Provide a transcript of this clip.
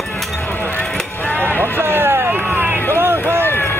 Dobrze! Come on, hej!